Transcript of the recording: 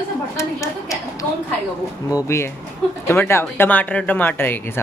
भरता निकला तो कौन खाएगा वो? वो भी है। टमाटर टमाटर टमाटर एक हिसाब।